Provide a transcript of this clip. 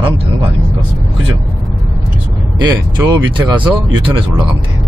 하면 되는 거 아닙니까? 그죠? 예, 저 밑에 가서 유턴해서 올라가면 돼요.